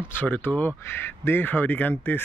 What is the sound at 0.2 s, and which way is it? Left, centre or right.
Speech, left.